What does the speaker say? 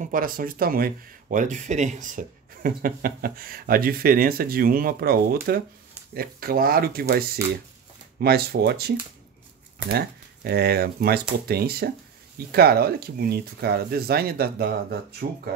Comparação de tamanho. Olha a diferença. A diferença de uma para outra é claro que vai ser mais forte, né? É, mais potência. E, cara, olha que bonito, cara. O design da Chu, cara.